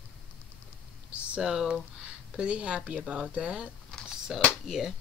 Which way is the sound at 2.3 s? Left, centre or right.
Right.